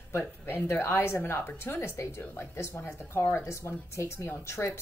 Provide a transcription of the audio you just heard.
But in the eyes of an opportunist, they do. Like, this one has the car, this one takes me on trips.